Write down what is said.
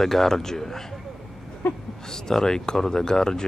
Kordegardzie. W starej Kordegardzie.